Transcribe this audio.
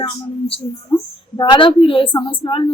గ్రామం నుంచి ఉన్నాను. దాదాపు 20 సంవత్సరాల.